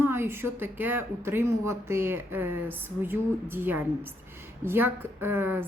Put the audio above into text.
Знаю, що таке утримувати свою діяльність, як